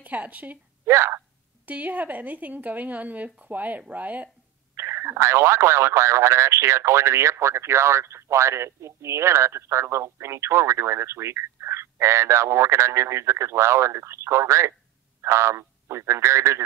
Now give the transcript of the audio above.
Catchy. Yeah. Do you have anything going on with Quiet Riot? I have a lot going on with Quiet Riot. I'm actually going to the airport in a few hours to fly to Indiana to start a little mini tour we're doing this week. And we're working on new music as well, and it's going great. We've been very busy.